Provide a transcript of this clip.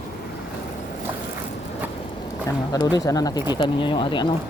Yan mga kadudoy, sana nakikita ninyo yung ating ano.